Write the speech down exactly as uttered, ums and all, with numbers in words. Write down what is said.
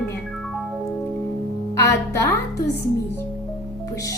А тато Змій.